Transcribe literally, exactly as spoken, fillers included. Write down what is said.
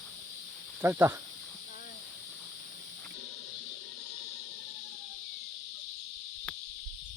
짧다.